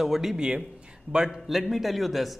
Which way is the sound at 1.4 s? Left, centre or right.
Centre.